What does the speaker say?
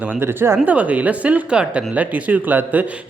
வந்துருச்சு. அந்த வகையில் சில்க் காட்டனில் டிஷ்யூ கிளாத்து.